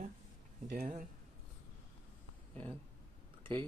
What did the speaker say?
Yan. Yan. Okay.